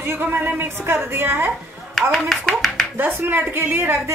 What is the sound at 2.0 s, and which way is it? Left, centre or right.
Speech, centre.